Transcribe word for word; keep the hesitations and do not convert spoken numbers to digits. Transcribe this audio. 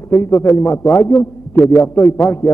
Εκτελεί το θέλημα το Άγιον, και δι' αυτό υπάρχει.